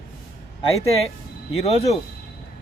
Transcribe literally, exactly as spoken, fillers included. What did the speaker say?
అయితే ఈరోజు.